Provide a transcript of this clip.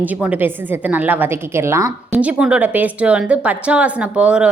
இஞ்சி பூண்டு பேஸ்ட்டும் சேர்த்து நல்லா வதக்கிக்கிடலாம். இஞ்சி பூண்டோட பேஸ்ட்டு வந்து பச்சை வாசனை போகிற